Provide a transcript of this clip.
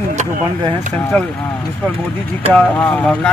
जो बन रहे हैं सेंट्रल, जिस पर मोदी जी का।